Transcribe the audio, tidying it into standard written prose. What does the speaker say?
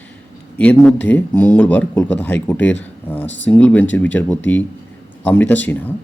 এর মধ্যে মঙ্গলবার কলকাতা হাইকোর্টের সিঙ্গল বেঞ্চের বিচারপতি অমৃতা সিনহা।